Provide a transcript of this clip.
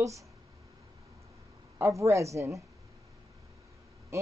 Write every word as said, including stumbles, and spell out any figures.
Of resin.